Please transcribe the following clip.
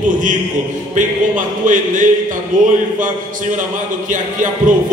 Rico, bem como a tua eleita noiva, Senhor amado, que aqui aprovou.